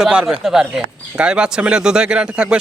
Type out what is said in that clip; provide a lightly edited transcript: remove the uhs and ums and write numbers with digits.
পারবে। করতে পারবে। গাই বাচ্চা মিলে দুধের গ্যারান্টি থাকবে।